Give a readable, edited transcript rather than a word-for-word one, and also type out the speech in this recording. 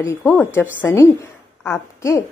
को जब शनि आपके